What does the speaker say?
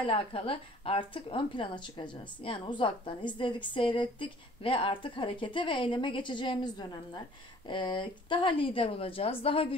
Alakalı artık ön plana çıkacağız. Yani uzaktan izledik, seyrettik ve artık harekete ve eyleme geçeceğimiz dönemler. Daha lider olacağız, daha güçlü.